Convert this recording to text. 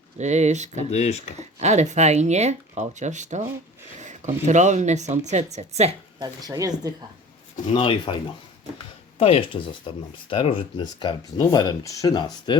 Dyszka. No dyszka. Ale fajnie, chociaż to kontrolne są CCC. Także jest dycha. No i fajno. To jeszcze został nam starożytny skarb z numerem 13.